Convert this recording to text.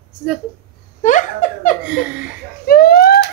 ስዘፍን።